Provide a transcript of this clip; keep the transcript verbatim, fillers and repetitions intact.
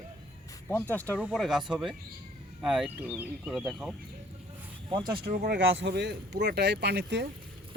পঞ্চাশটার উপরে গাছ হবে। হ্যাঁ, একটু ই করে দেখাও, পঞ্চাশটার উপরে গাছ হবে, পুরোটাই পানিতে।